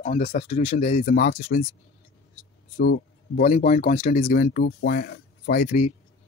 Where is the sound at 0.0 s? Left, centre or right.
Left.